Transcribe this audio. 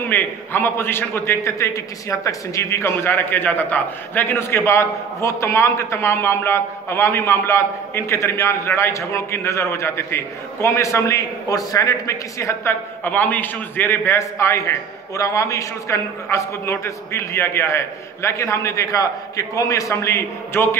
में हम अपोजिशन को देखते थे कि किसी हद तक संजीदगी का मुजाहरा किया जाता था, लेकिन उसके बाद वो तमाम के तमाम मामलात, अवामी मामलात इनके दरमियान लड़ाई झगड़ों की नज़र हो जाते थे। कौमी असम्बली और सेनेट में किसी हद तक अवामी इशूज़ ज़ेर बहस आए हैं और अवामी इशूज़ का अज़ नोटिस भी लिया गया है, लेकिन हमने देखा कि कौमी असम्बली जो कि